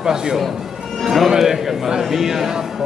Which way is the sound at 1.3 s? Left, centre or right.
Centre.